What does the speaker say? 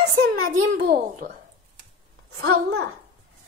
Ən sevmədiyim bu oldu. Vallah.